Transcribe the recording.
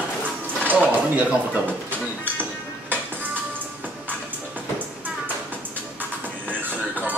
Oh, let me get comfortable. Yes, sir, come.